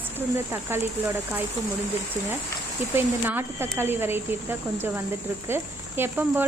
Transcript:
இருந்த தக்காளிகளோட காய்ப்பு முடிஞ்சிருச்சுங்க. இப்போ இந்த நாட்டு தக்காளி வெரைட்டி தான் கொஞ்சம் வந்துட்டுருக்கு. எப்போ போல்.